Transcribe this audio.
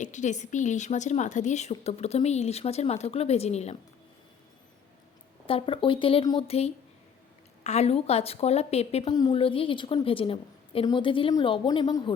একটি রেসিপি, ইলিশ মাছের মাথা দিয়ে শুক্তো। প্রথমে ইলিশ মাছের মাথাগুলো ভেজে নিলাম। তারপর ওই তেলের মধ্যেই আলু, কাঁচকলা, পেঁপে এবং মূলো দিয়ে কিছুক্ষণ ভেজে নেব। এর মধ্যে দিলাম লবণ এবং হলুদ।